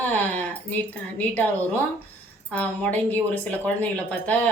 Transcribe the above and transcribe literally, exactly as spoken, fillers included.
நீட்டாக நீட்டாக வரும். முடங்கி ஒரு சில குழந்தைங்கள பார்த்தா.